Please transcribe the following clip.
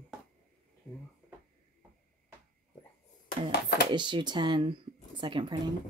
And it's the issue 10, second printing.